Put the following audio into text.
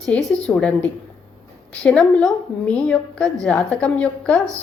చేసి చూడండి. క్షణంలో మీ యొక్క జాతకం యొక్క.